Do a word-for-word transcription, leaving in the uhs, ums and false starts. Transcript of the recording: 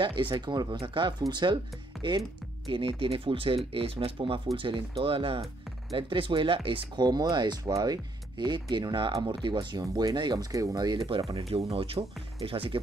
Es ahí como lo vemos acá, full cell, en, tiene, tiene full cell, es una espuma full cell en toda la, la entresuela, es cómoda, es suave, ¿sí? Tiene una amortiguación buena, digamos que de uno a diez le podrá poner yo un ocho, eso hace que